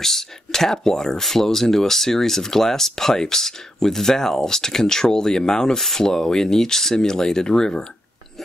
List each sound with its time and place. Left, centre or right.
0.0 s speech: centre
5.8 s speech: centre